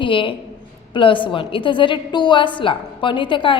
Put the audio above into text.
आहे? +1. इथं जरी टू असला पण इथे काय?